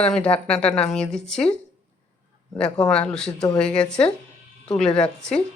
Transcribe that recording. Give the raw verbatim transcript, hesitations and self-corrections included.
আমি ঢাকনাটা নামিয়ে দিচ্ছি। দেখো আমার আলু সিদ্ধ হয়ে গেছে, তুলে রাখছি।